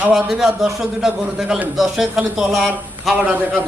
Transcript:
খাওয়া দেবে আর দর্শক দুটা গরু দেখালে দর্শক খালি তলার খাওয়াটা দেখা।